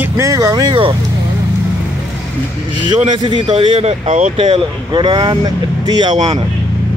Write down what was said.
Amigo, amigo. Yo necesito ir a Hotel Gran Tijuana.